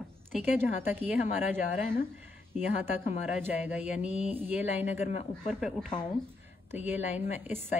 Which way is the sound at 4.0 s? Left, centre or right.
Left.